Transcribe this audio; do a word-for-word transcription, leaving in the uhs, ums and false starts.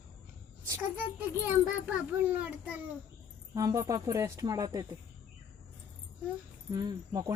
ಕದ ತೆಗಿ, ಅಂಬ ಪಾಪು ನೋಡ್ತಾನೆ. ಅಂಬ ಪಾಪು ರೆಸ್ಟ್ ಮಾಡತೈತಿ. ಹ್ಞೂ, ಮಕ್ಕೊಂಡ್.